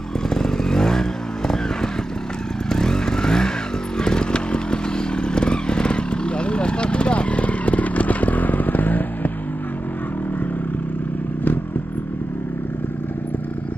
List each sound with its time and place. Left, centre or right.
0.3 s motorcycle: centre
2.7 s vehicle: centre
4.0 s motorcycle: left